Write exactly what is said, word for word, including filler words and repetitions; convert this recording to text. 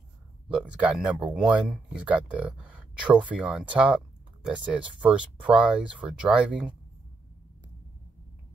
Look, he's got number one. He's got the trophy on top that says first prize for driving.